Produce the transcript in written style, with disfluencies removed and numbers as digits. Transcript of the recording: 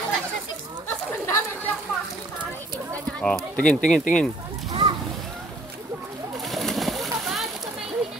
Oh, tingin, tingin, tingin.